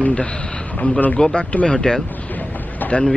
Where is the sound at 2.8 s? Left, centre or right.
Left.